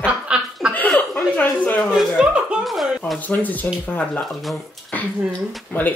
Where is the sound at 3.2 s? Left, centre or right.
Centre.